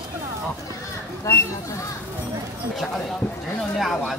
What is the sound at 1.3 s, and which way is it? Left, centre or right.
Speech, left.